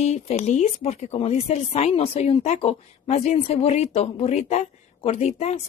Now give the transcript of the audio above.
Feliz porque, como dice el sign, no soy un taco, más bien soy burrito, burrita, gordita.